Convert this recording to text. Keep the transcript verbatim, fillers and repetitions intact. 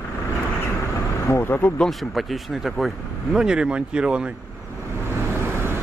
Вот, а тут дом симпатичный такой, но не ремонтированный.